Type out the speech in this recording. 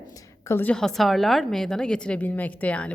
Kalıcı hasarlar meydana getirebilmekte yani.